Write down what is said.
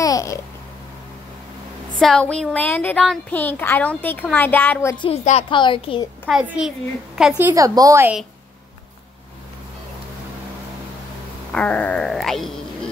So we landed on pink. I don't think my dad would choose that color because he's a boy. Alright.